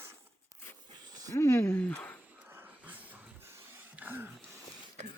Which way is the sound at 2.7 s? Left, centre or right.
Right.